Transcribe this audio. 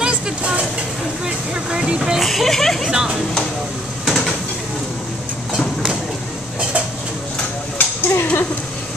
There's the tongue. Her pretty face. Something.